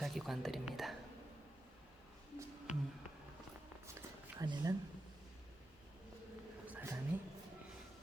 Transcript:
기관들입니다. 안에는 사람이.